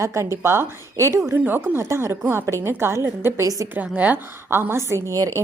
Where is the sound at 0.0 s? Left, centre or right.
Right.